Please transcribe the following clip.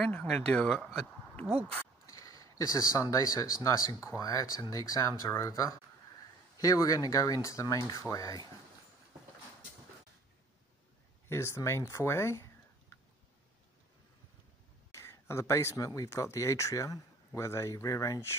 I'm going to do a walk. It's a Sunday, so it's nice and quiet and the exams are over. Here we're going to go into the main foyer. Here's the main foyer. At the basement we've got the atrium where they rearrange